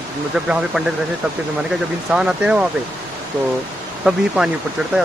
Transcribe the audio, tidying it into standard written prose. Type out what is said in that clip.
जब यहाँ पे पंडित रहते तब के ज़माने का, जब इंसान आते हैं ना वहाँ पे तो तभी पानी ऊपर चढ़ता है।